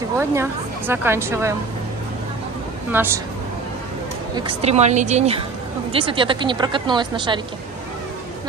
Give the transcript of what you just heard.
Сегодня заканчиваем наш экстремальный день. Здесь вот я так и не прокатнулась на шарике.